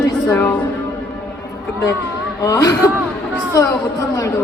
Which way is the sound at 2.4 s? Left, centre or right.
Left.